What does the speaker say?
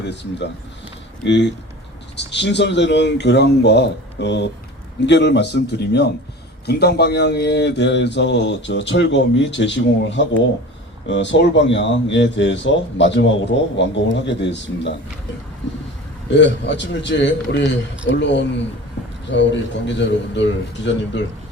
됐습니다. 이 신설되는 교량과 관계를 말씀드리면 분당 방향에 대해서 철거 및 재시공을 하고 서울 방향에 대해서 마지막으로 완공을 하게 되었습니다. 예, 아침 일찍 우리 언론사 우리 관계자 여러분들, 기자님들.